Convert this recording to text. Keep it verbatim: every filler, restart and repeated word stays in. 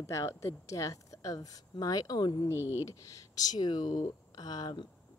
About the death of my own need to um,